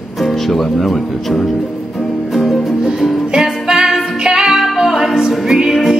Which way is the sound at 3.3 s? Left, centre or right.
Centre.